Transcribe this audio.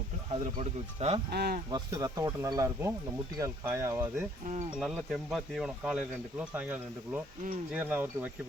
அதில் படுக்க வச்சுட்டா ஃபஸ்ட்டு ரத்த ஓட்டம் நல்லா இருக்கும். இந்த முட்டிக்கால் காயாகாது. நல்ல தெம்பா தீவனம் காலையில் 2 கிலோ, சாயங்காலம் 2 கிலோ. ஜீரணம் ஆகிறதுக்கு வைக்க.